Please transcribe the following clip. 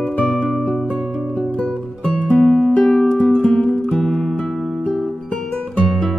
(no speech)